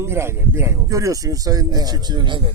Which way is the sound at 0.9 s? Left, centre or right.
Right.